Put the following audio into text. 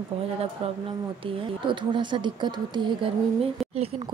बहुत ज़्यादा प्रॉब्लम होती है, तो थोड़ा सा दिक्कत होती है गर्मी में। लेकिन।